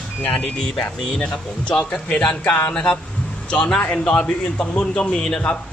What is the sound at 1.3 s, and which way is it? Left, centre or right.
Speech, left.